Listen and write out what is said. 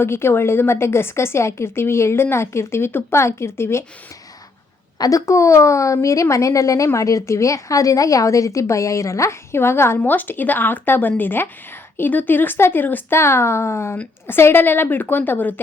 ಆರೋಗ್ಯಕ್ಕೆ ಒಳ್ಳೆಯದು. ಮತ್ತು ಗಸಗಸೆ ಹಾಕಿರ್ತೀವಿ, ಎಳ್ಳನ್ನು ಹಾಕಿರ್ತೀವಿ, ತುಪ್ಪ ಹಾಕಿರ್ತೀವಿ. ಅದಕ್ಕೂ ಮೀರಿ ಮನೆಯಲ್ಲೇ ಮಾಡಿರ್ತೀವಿ. ಆದ್ದರಿಂದ ಯಾವುದೇ ರೀತಿ ಭಯ ಇರೋಲ್ಲ. ಇವಾಗ ಆಲ್ಮೋಸ್ಟ್ ಇದು ಆಗ್ತಾ ಬಂದಿದೆ. ಇದು ತಿರುಗಿಸ್ತಾ ತಿರುಗಿಸ್ತಾ ಸೈಡಲ್ಲೆಲ್ಲ ಬಿಡ್ಕೊತ ಬರುತ್ತೆ.